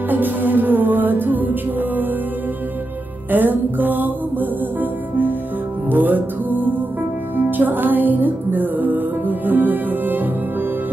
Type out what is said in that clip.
Anh nghe mùa thu trôi, em có mơ mùa thu cho ai nức nở.